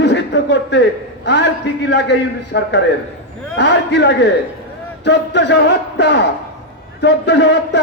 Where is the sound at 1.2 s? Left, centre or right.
Left.